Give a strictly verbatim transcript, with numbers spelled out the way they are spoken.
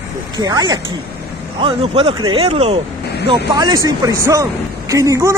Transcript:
¿Qué hay aquí? Oh, no puedo creerlo. Nopales en prisión. Que ninguno.